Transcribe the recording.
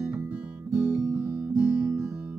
(no speech)